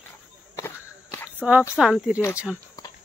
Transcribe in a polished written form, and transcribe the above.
ସବ୍ ଶାନ୍ତିରେ ଅଛନ୍।